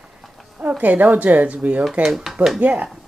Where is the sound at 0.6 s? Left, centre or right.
Right.